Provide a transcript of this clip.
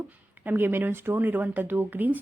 ನಮಗೆ maroon stone ಇರುವಂಥದ್ದು, green.